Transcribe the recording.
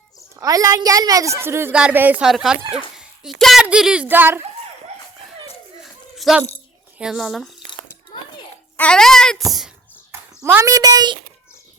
Aylan gelmedi Rüzgar Bey sarı kart. Icardi Rüzgar. Şuradan yazalım. Evet. Mami Bey.